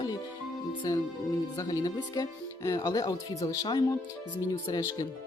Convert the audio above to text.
Це мені взагалі не близьке, але аутфіт залишаємо. Зміню сережки.